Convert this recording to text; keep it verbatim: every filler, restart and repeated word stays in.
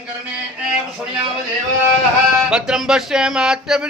భద్రం పశ్యేమాక్ష.